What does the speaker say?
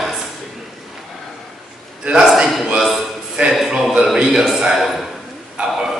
Elastic was fed from the lingual side of upper.